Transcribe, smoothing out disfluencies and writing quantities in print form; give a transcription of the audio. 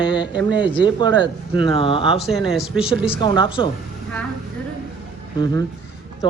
એમને જે પણ આવશે એને સ્પેશિયલ ડિસ્કાઉન્ટ આપશો? હા, જરૂર. હમ હમ. તો.